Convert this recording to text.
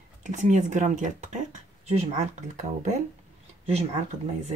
300 غرام ديال الدقيق، جوج معالق د الكاوبيل، جوج معالق د.